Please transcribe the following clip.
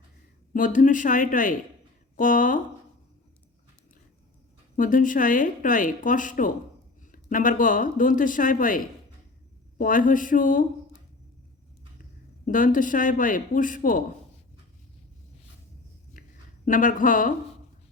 মূর্ধন্য শয়ে টয়ে ক, মূর্ধন্য শয়ে টয়ে কষ্ট। নাম্বার গ, দন্ত শয় পয়ে পয় হস্যু, দন্ত শয় পয়ে পুষ্প। নাম্বার ঘ।